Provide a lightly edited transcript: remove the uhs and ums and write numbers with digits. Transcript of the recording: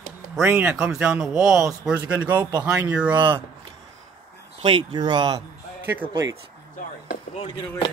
Rain that comes down the walls, where's it going to go? Behind your plate, your kicker plates. Sorry, I'm going to get away.